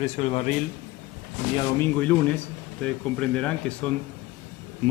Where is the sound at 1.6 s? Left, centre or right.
Centre.